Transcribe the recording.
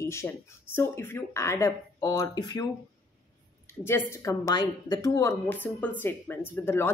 So if you add up or if you just combine the two or more simple statements with the